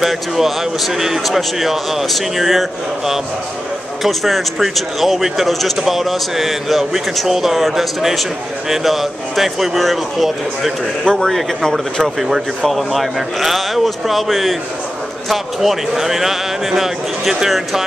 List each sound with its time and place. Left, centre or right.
0.0 s a man's voice: centre
4.0 s a man's voice: centre
11.1 s speech: centre
12.2 s a man's voice: centre